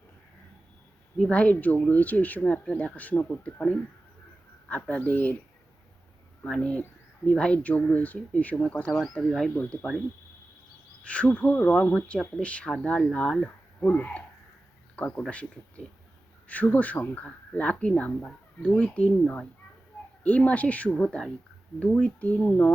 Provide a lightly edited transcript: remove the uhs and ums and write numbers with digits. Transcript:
বিবাহের যোগ রয়েছে, এই সময় আপনারা দেখাশোনা করতে পারেন। আপনাদের মানে বিবাহের যোগ রয়েছে, এই সময় কথাবার্তা বিবাহের বলতে পারেন। শুভ রং হচ্ছে আপনাদের সাদা, লাল, হলুদ কর্কট রাশির ক্ষেত্রে। শুভ সংখ্যা লাকি নাম্বার 239। এই মাসের শুভ তারিখ 2, 3, 9।